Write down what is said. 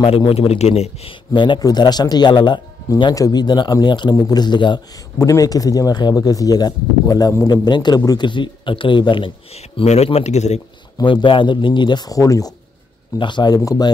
Rek moo ci mën a génnee. Mais nag lu dara, sant Yàlla la. Ñaanco bi dana am li nga xam ne mooy Bundesliga. Bu demee Chelsea jéem a xeex ba Chelsea yéegaat, wala mu dem beneen club bu dul Chelsea, ak club yu bari nañ. Mais loo ci mënti gis rek mooy Bayern nag li ñuy def xooluñu ko, ndax Sadio bu ko bàyyee.